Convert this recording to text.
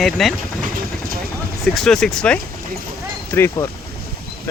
89626534.